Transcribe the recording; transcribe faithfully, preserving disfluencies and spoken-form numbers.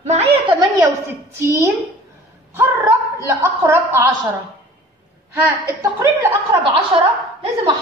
معايا تمانية وستين، قرب لأقرب عشرة. ها التقريب لأقرب عشرة لازم.